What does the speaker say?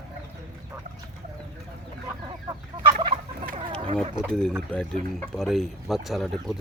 আমার প্রতিদিনই প্রায় ডিম পরেই বাচ্চারা।